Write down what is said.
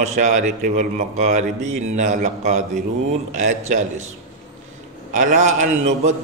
मशारिक़ वल मग़ारिबि इन्ना लक़ादिरून, आयत 40। अला अन।